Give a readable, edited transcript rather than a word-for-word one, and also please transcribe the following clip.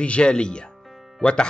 رجالية.